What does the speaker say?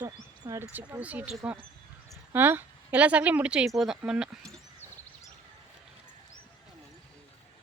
அடித்து பூசிகிட்டு இருக்கோம். எல்லா சாக்குலையும் முடிச்சு வை, போதும் மண்.